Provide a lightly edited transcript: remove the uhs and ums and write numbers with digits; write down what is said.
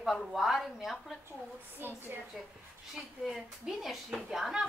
Evaluare mi-a plăcut, cum se zice. Și bine, și Diana.